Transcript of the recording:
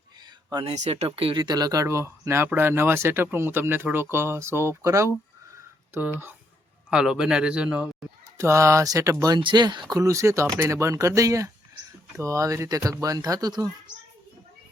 અને સેટઅપ કેવી રીતે લગાડવો ને આપણા નવા સેટઅપનું હું તમને થોડોક શો ઓફ કરાવું. તો હાલો, બના રહેજો. તો આ સેટઅપ બંધ છે, ખુલ્લું છે, તો આપણે એને બંધ કરી દઈએ. તો આવી રીતે કંઈક બંધ થતું હતું.